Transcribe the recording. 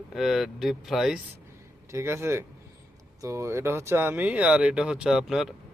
Deep fries, ঠিক আছে। তো এটা হচ্ছে আমি, আর এটা হচ্ছে আপনার।